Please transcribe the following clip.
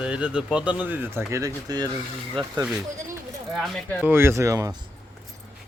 এটা তো পদ্মা নদীতে থাকে, এটা কিন্তু রাখতে হবে। আমি একটা হয়ে গেছে গা মাছ।